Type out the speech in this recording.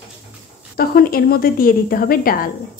তখন এর মধ্যে দিয়ে দিতে হবে ডাল।